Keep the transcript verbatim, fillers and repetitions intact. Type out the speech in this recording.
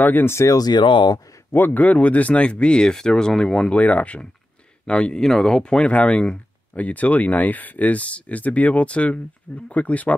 Without getting salesy at all, what good would this knife be if there was only one blade option? Now, you know, the whole point of having a utility knife is, is to be able to quickly swap.